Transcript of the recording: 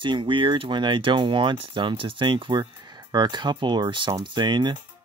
Weird when I don't want them to think we're a couple or something.